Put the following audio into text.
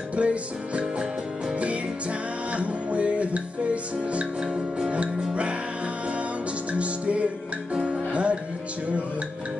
Places in town where the faces hang round just to stare at each other.